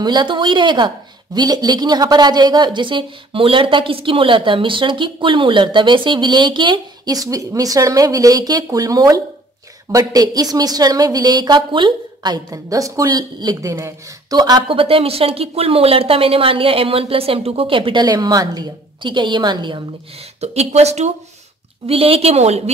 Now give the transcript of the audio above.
Formula तो वही रहेगा, लेकिन यहां पर आ जाएगा जैसे मोलरता किसकी मोलरता, मिश्रण की कुल मोलरता, वैसे विलेय के इस मिश्रण में विलेय के कुल मोल बट्टे इस मिश्रण में विलेय का कुल आयतन, 10 कुल लिख देना है। तो आपको पता है मिश्रण की कुल मोलरता मैंने मान लिया M1 plus M2 को कैपिटल M मान लिया, ठीक है, ये मान लिया हमने। तो इक्वल्स टू विलेय के मोल,